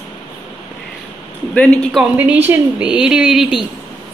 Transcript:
దానికి కాంబినేషన్ వేడి వేడి టీ.